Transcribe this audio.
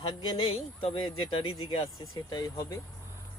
ভাগ্যে নেই, তবে যেটা রিজিকে আছে সেটাই হবে।